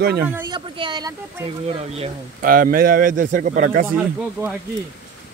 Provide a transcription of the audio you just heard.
Dueño. No diga porque adelante después. Seguro, viejo. A media vez del cerco para acá, sí. Cocos aquí.